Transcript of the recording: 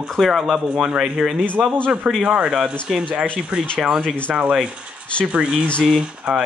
We'll clear out level 1 right here, and these levels are pretty hard. This game's actually pretty challenging. It's not like super easy.